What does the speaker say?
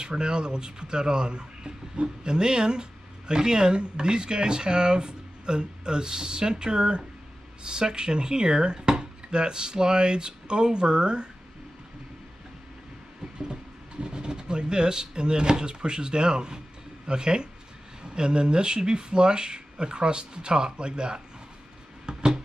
For now, then we'll just put that on. And then, again, these guys have a center section here that slides over like this, and then it just pushes down. Okay? And then this should be flush across the top like that.